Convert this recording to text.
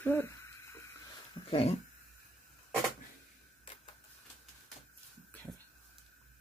Good. Okay. Okay.